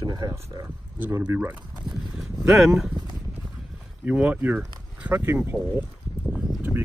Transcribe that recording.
And a half there is going to be right. Then you want your trekking pole to be